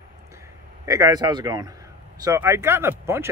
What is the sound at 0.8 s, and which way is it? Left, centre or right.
Speech, centre.